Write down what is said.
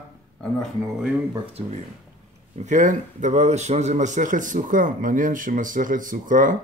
אנחנו רואים בכתובים. אם כן, דבר ראשון זה מסכת סוכה. מעניין שמסכת סוכה.